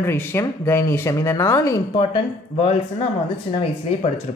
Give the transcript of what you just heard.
Androecium, கைனீஷியம். இந்த நாலு important world's நம்ம வந்து சின்ன வயசுலேயே படிச்சிருப்போம்.